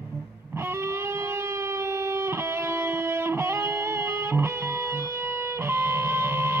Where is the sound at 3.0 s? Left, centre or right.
Right.